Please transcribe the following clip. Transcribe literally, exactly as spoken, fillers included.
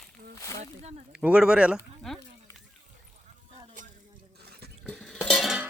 उघड बरं याला.